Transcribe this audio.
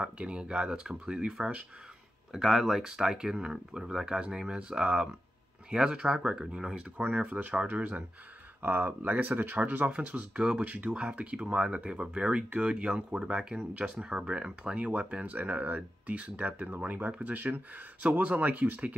Getting a guy that's completely fresh. A guy like Steichen, or whatever that guy's name is, he has a track record. You know, he's the coordinator for the Chargers, and like I said, the Chargers offense was good, but you do have to keep in mind that they have a very good young quarterback in Justin Herbert and plenty of weapons and a decent depth in the running back position. So it wasn't like he was taking